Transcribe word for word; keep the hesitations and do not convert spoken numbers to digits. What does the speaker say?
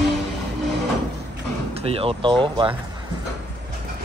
ទ្វារអូតូបាទ។